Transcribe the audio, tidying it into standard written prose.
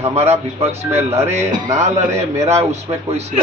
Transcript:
हमारा विपक्ष में लड़े ना लड़े, मेरा उसमें कोई।